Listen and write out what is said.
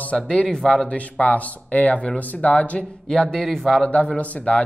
A derivada do espaço é a velocidade e a derivada da velocidade.